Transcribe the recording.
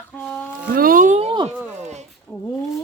โอ้ โอ้โห